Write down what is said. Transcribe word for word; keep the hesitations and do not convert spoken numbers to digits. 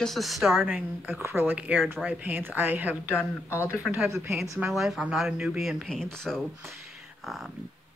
Just a starting acrylic air dry paints. I have done all different types of paints in my life. I'm not a newbie in paint, so um,